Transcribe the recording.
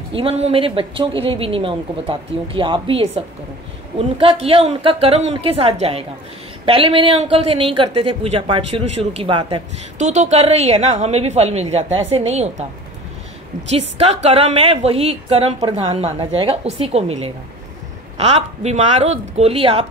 Even वो मेरे बच्चों के लिए भी नहीं मैं उनको बताती हूँ कि आप भी ये सब करो। उनका किया, उनका कर्म उनके साथ जाएगा। पहले मेरे अंकल थे, नहीं करते थे पूजा पाठ, शुरू शुरू की बात है, तू तो कर रही है ना, हमें भी फल मिल जाता है। ऐसे नहीं होता। जिसका कर्म है वही कर्म प्रधान माना जाएगा, उसी को मिलेगा। आप बीमार हो, गोली आप।